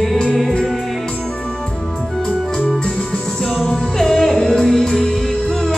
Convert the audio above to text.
So Merry.